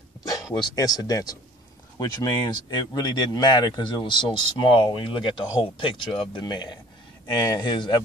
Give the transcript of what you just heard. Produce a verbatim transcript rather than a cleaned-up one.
was incidental, which means it really didn't matter because it was so small when you look at the whole picture of the man and his.